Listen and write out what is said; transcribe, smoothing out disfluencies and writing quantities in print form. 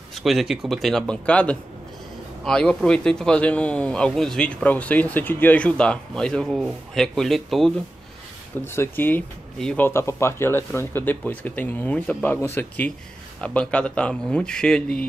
As coisas aqui que eu botei na bancada. Aí eu aproveitei e tô fazendo alguns vídeos para vocês no sentido de ajudar. Mas eu vou recolher tudo isso aqui e voltar para a parte de eletrônica depois, porque tem muita bagunça aqui. A bancada tá muito cheia de